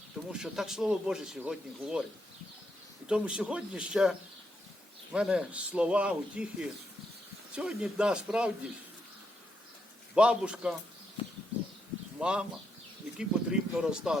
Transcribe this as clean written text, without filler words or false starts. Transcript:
Тому що так Слово Боже сьогодні говорить. І тому сьогодні ще в мене слова, утіхи. Сьогодні насправді бабушка, мама, які потрібно роздати.